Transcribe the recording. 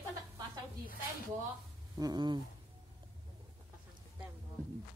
Pasang di tembok. Pasang di tembok.